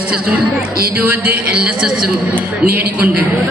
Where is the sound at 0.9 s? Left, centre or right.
Right.